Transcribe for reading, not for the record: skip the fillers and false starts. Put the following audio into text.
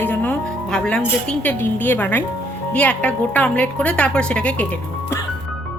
জন্য ভাবলাম যে 3টে ডিম দিয়ে বানাই, দিয়ে একটা গোটা অমলেট করে তারপর সেটাকে কেটে নেব।